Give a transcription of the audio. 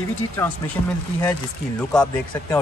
CVT transmission मिलती है जिसकी लुक आप देख सकते हैं।